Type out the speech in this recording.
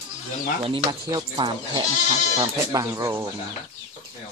วันนี้มาเที่ยวฟาร์มแพะนะคะ ฟาร์มแพะบางโรง